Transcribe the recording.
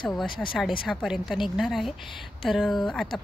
सव्वा सहा, 6:30पर्यंत निघणार आहे. तर आता.